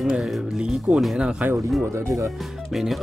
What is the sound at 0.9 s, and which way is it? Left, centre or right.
Speech, centre.